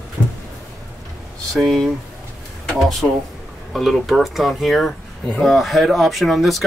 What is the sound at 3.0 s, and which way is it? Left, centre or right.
Speech, left.